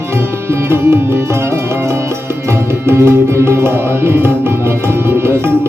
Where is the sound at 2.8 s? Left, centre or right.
Right.